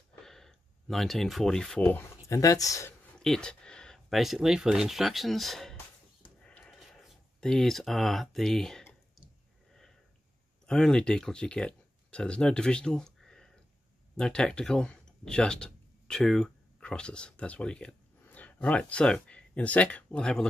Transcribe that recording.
1944. And that's it, basically, for the instructions. These are the only decals you get. So there's no divisional, no tactical, just two crosses. That's what you get. All right, so in a sec, we'll have a look.